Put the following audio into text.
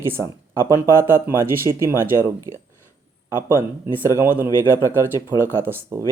किसान. आपण पाहतात माझी शेती माझे आरोग्य. आपण निसर्गामधून वेगळ्या प्रकारचे फळं खात असतो.